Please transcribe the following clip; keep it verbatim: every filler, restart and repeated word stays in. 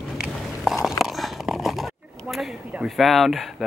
We found the